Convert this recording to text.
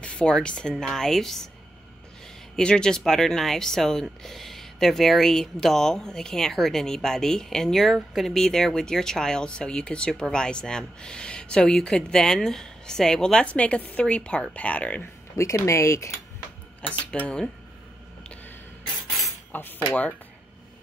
Forks and knives. These are just butter knives, so they're very dull. They can't hurt anybody. And you're going to be there with your child so you can supervise them. So you could then say, well, let's make a three-part pattern. We could make a spoon, a fork,